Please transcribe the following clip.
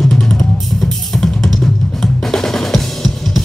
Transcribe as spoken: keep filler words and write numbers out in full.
(no speech)